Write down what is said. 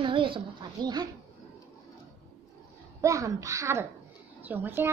会有什么反应哈？会很怕的。所以我们现在。